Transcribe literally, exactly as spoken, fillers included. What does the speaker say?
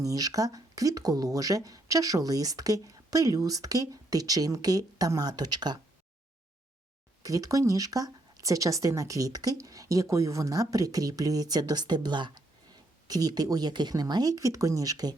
Ніжка, квітколоже, чашолистки, пелюстки, тичинки та маточка. Квітконіжка – це частина квітки, якою вона прикріплюється до стебла. Квіти, у яких немає квітконіжки,